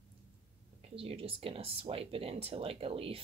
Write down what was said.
Because you're just gonna swipe it into like a leaf.